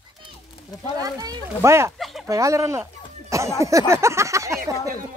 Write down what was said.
Vaya, pegale, rana.